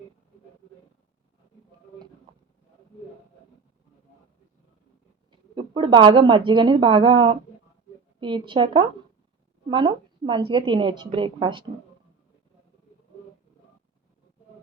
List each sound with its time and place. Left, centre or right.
5.5 s a woman's voice: right